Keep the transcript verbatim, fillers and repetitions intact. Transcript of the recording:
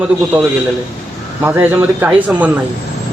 गुंतवलं गेलेलं आहे. माझा ह्याच्यामध्ये काही संबंध नाही.